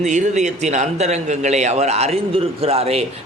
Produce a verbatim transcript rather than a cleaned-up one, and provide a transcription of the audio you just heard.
இந்த இருதயத்தின் அந்தரங்கங்களை அவர் அறிந்திருக்கிறாரே.